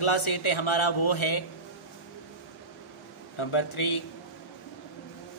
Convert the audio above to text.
अगला सेट है हमारा वो है नंबर 3।